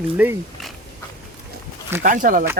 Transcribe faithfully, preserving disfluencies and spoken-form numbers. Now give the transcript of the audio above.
ಲೇ, ಕಾಣಿಸಲ್ಲ.